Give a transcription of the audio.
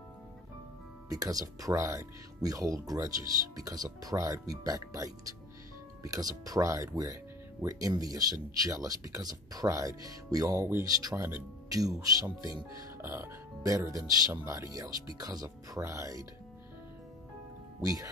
Because of pride, we hold grudges. Because of pride, we backbite. Because of pride, we're envious and jealous. Because of pride, we always trying to do something better than somebody else. Because of pride, we